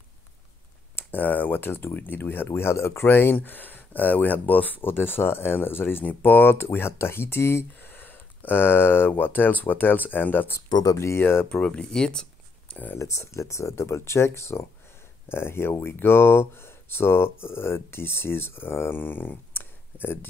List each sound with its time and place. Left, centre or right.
0.9 s speech: left
3.1 s speech: left
11.0 s speech: left
11.4 s speech: left
12.7 s speech: left
13.0 s speech: left